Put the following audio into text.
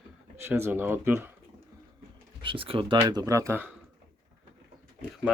Siedzą na odbiór. Wszystko oddaję do brata. Niech ma.